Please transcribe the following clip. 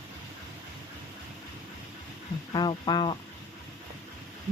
เป่า เป่า